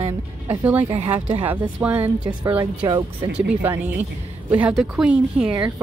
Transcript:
I feel like I have to have this one just for like jokes and to be funny. We have the queen here.